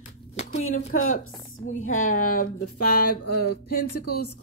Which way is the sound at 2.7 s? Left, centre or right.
Left.